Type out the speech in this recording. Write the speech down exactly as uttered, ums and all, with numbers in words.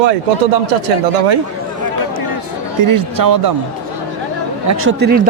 ভাই কত দাম চাচ্ছেন দাদা ভাই? তিরিশ চাওয়া দাম, একশো তিরিশ।